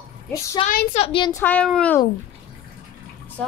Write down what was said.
It shines up the entire room. So.